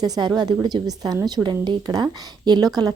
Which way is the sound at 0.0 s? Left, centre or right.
Right.